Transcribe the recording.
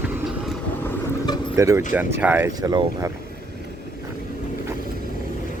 จะดูจันชายสโลมครับ